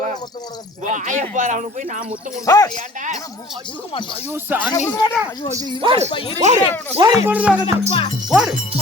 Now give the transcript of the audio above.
வாய பாரு, அவனுக்கு போய் நான் முத்தம் கொடுத்தேன். ஏன்டா? ஐயோ சாமி, ஐயோ ஐயோ, இரு, அப்பா, இரு, ஓடு, ஓடு, ஓடு, ஓடு.